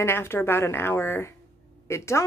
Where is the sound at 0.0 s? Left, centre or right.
Left.